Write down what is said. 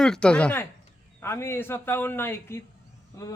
विकता? नाही, नाही, आम्ही स्वतःहून नाही की.